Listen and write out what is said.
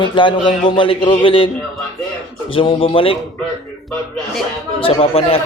May plano kang bumalik, Rubilin? Gusto mo bumalik? Hindi. Sa papa ni.